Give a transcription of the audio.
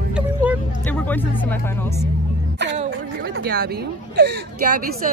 And we won. And we're going to the semifinals. So we're here with Gabby. Gabby said